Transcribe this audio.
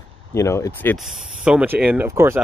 You know, it's so much in. Of course, I